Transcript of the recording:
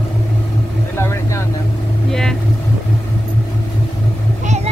They're lowering it down now. Yeah.